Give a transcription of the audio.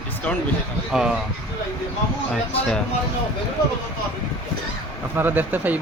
Discount বেশি থাকে। ও আচ্ছা, আপনারা দেখতে পাইবা।